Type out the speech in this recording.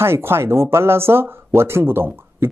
快 너무 빨라서 我听不懂.